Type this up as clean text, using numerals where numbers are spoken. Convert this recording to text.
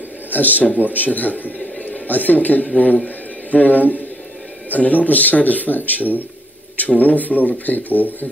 As to what should happen. I think it will bring a lot of satisfaction to an awful lot of people who